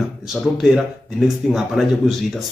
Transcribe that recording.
Zvatopera. The next thing, hapana chekuzviita.